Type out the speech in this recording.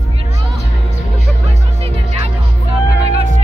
Sometimes when you feel there's nothing left to live for.